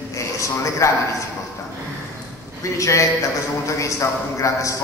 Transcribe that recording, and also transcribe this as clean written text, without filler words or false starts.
Sono le grandi difficoltà. Quindi c'è da questo punto di vista un grande sforzo.